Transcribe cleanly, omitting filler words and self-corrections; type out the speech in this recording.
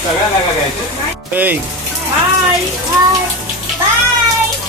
सगळ्यांना का घ्यायचं? Bye. Bye.